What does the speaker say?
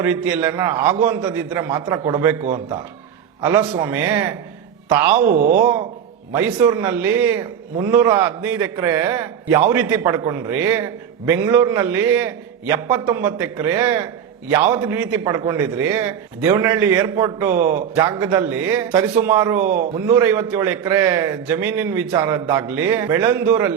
ರೀತಿಯಲ್ಲೇನ ಆಗುವಂಥದ್ದಿದ್ರೆ ಮಾತ್ರ ಕೊಡಬೇಕು ಅಂತ. ಅಲ್ಲ ಸ್ವಾಮಿ, ತಾವು ಮೈಸೂರಿನಲ್ಲಿ 315 ಎಕರೆ ಯಾವ ರೀತಿ ಪಡ್ಕೊಂಡ್ರಿ? ಬೆಂಗಳೂರಿನಲ್ಲಿ 79 ಎಕರೆ ಯಾವ ರೀತಿ ಪಡ್ಕೊಂಡಿದ್ರಿ? ದೇವನಹಳ್ಳಿ ಏರ್ಪೋರ್ಟ್ ಜಾಗದಲ್ಲಿ ಸರಿಸುಮಾರು 357 ಎಕರೆ ಜಮೀನಿನ ವಿಚಾರದ್ದಾಗ್ಲಿ, ಬೆಳಂದೂರಲ್ಲಿ.